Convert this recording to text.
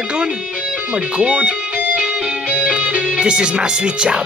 Gun. Oh my god. This is my sweet child.